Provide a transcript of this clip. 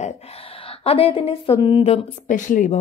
അദ്ദേഹത്തിന്റെ സ്വന്തം സ്പെഷ്യൽ വിഭവം.